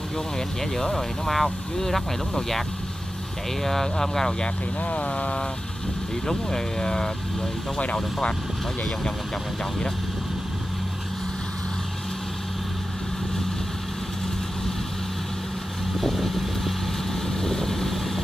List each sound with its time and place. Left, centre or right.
0.9 s speech: centre
3.6 s speech: centre
4.8 s speech: left
6.2 s speech: left
7.8 s speech: left
16.0 s vehicle: centre